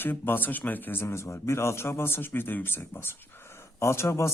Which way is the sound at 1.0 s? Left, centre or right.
Left.